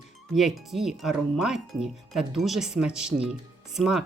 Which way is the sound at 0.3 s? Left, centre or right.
Centre.